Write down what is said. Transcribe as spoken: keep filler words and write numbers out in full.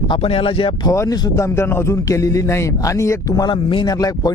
आपण याला जे फवारणी सुद्धा मित्रांनो अजून केलेली नाही. आणि एक तुम्हाला मेन यातला एक पॉईंट.